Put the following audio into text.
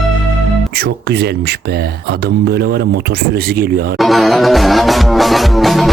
Çok güzelmiş be. Adamın böyle var ya motor süresi geliyor.